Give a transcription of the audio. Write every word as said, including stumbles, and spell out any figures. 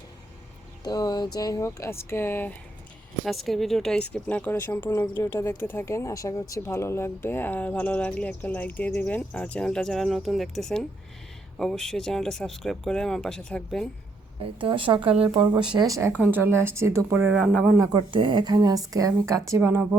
তো যাই হোক, আজকে আজকের ভিডিওটা স্কিপ না করে সম্পূর্ণ ভিডিওটা দেখতে থাকেন, আশা করছি ভালো লাগবে। আর ভালো লাগলে একটা লাইক দিয়ে দিবেন। আর চ্যানেলটা যারা নতুন দেখতেছেন অবশ্যই চ্যানেলটা সাবস্ক্রাইব করে আমার পাশে থাকবেন। এই তো সকালের পর্ব শেষ, এখন চলে আসছি দুপুরে রান্না বান্না করতে। এখানে আজকে আমি কাচ্চি বানাবো।